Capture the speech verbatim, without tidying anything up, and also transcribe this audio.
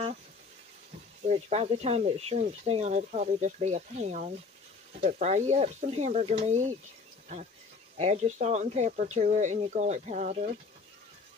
Which by the time it shrinks down, it'll probably just be a pound. But fry you up some hamburger meat. Uh, add your salt and pepper to it and your garlic powder.